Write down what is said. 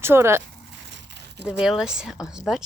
Вчора дивилася, ось бачите.